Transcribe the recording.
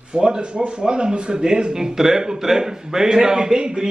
Foda, ficou foda a música deles. Um trap bem. Trap bem gringo.